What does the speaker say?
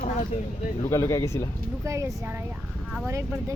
Luka Luka গেছিলা? লুকাই গেছে। আর আবার একবার।